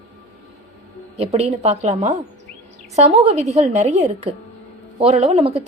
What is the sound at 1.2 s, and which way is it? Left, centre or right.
Speech, right.